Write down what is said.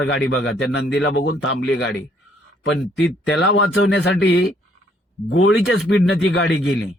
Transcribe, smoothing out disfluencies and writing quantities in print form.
गाडी बघा, त्या नंदीला बघून थांबली गाडी, पण ती त्याला वाचवण्यासाठी गोळीच्या स्पीडनं ती गाडी गेली.